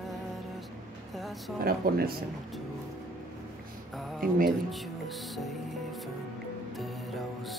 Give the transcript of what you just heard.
Para ponérselo en medio.